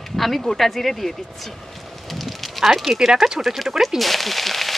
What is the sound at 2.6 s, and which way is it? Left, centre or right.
Speech, centre.